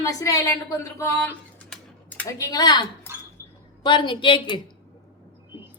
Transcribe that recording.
மசிரா ஐலாண்டுக்கு வந்திருக்கோம். ஓகேங்களா? பாருங்க கேக்கு.